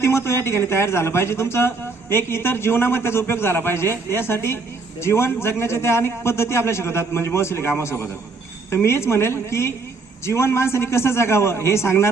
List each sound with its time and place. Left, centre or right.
0.0 s a man's voice: left